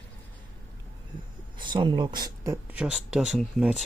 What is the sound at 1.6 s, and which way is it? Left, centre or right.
Speech, centre.